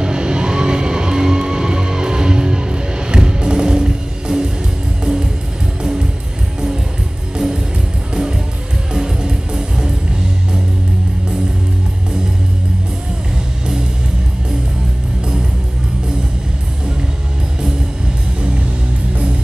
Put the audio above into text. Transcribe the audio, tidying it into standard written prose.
(no speech)